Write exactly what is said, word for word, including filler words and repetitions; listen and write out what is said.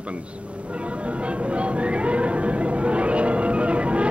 Happens.